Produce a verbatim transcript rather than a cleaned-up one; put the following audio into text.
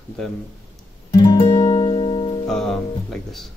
Then um, like this.